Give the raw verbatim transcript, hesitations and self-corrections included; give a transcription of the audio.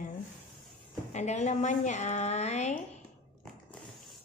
And ang laman niya ay